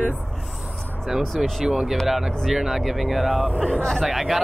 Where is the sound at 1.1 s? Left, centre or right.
Centre.